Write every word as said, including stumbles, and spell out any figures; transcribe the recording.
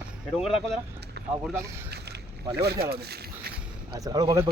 हे डोंगर दाखव जरा. हा, फोटो दाखव. भले वरती आलो आम्ही. हा, चल, हळू बघत.